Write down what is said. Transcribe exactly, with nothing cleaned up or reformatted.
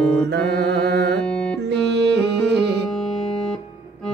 ना नी।